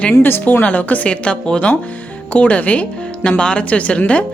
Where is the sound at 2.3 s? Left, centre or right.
Left.